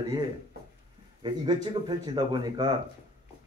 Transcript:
이것저것 펼치다 보니까.